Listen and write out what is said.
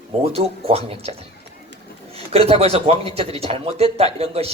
모두 고학력자들입니다. 그렇다고 해서 고학력자들이 잘못됐다 이런 것이.